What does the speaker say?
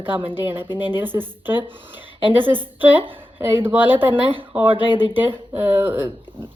Comment ചെയ്യണേ. പിന്നെ എന്റെ സിസ്റ്റർ ഇതുപോലെ തന്നെ ഓർഡർ ചെയ്തിട്ട്.